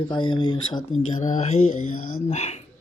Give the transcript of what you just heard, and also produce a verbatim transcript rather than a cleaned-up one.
Tayo ngayon sa ating garahe. Ayan.